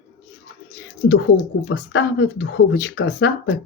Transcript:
Духовку поставив, духовочка запекла.